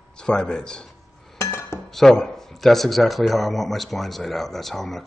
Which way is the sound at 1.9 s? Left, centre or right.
Centre.